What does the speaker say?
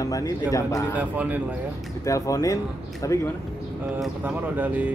Diteleponin lah ya. Diteleponin, tapi gimana? Pertama Rodali.